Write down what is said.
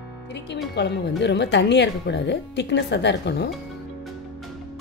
திருக்கி மீன் குழம்பு வந்து ரொம்ப தண்ணியாக இருக்கக்கூடாது, திக்னஸாக தான் இருக்கணும்.